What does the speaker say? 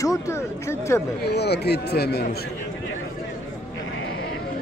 كاين الثمن. ايوا راه كاين الثمن.